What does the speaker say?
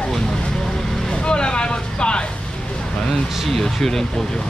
问啊，反正细有确认过就好。